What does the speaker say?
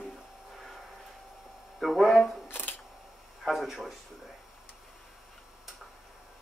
The world has a choice today.